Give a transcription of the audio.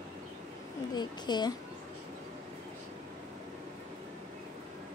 देखिए।